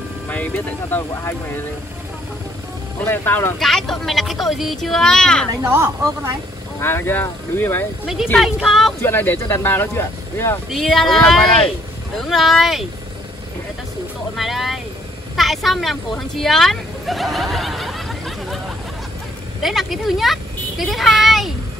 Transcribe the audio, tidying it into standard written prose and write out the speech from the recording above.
Mày biết tại sao tao gọi hai mày đây không? Hôm nay tao là cái tội mày là cái tội gì chưa? Đánh nó. Ơ con này. À kia, đứng đi mày. Mày đi bênh không? Chuyện này để cho đàn bà nói chuyện. Đi không? Đi ra đây. Đứng đây. Để tao xử tội mày đây. Tại sao mày làm khổ thằng Chiến? Đấy là cái thứ nhất. Cái thứ hai.